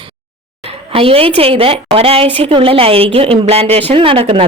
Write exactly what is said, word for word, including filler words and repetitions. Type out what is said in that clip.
I U I ചെയ്ത് ഒരാഴ്ചയ്ക്കുള്ളിലായിരിക്കും implantation നടക്കുന്നത്.